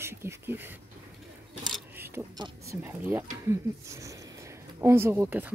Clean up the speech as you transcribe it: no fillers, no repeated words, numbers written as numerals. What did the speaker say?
كيف كيف شفتوا، سمحوا لي، 11.